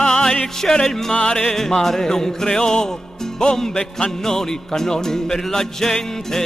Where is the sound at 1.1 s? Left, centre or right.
Left.